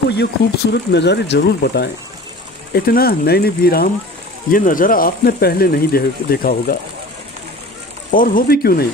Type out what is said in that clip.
को ये खूबसूरत नज़ारे ज़रूर बताएं। इतना नयनाभिराम ये नज़ारा आपने पहले नहीं देखा होगा, और हो भी क्यों नहीं।